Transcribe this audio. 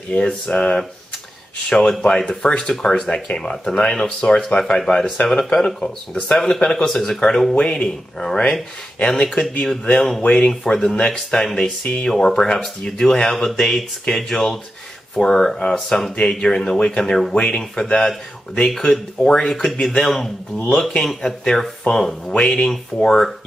Is showed by the first two cards that came out. The Nine of Swords clarified by the Seven of Pentacles. The Seven of Pentacles is a card of waiting, all right? And it could be them waiting for the next time they see you, or perhaps you do have a date scheduled for some day during the week and they're waiting for that. They could, or it could be them looking at their phone, waiting for